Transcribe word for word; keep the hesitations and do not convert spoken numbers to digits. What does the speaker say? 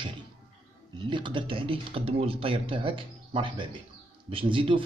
اللي قدرت عليه تقدمه للطير تاعك مرحبا به. باش نزيدو.